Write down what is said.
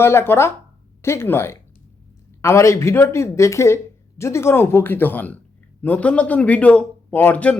অবহেলা করা ঠিক নয়। আমার এই ভিডিওটি দেখে যদি কোনো উপকৃত হন, নতুন নতুন ভিডিও পাওয়ার জন্য।